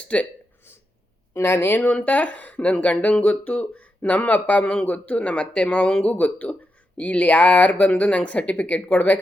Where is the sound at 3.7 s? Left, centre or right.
Left.